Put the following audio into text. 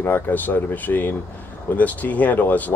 Archisoda machine. When this T-handle is